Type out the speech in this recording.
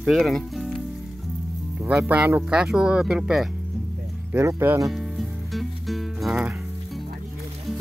Feira, né? Tu vai apanhar no cacho ou pelo pé? Pelo pé, né? Ah.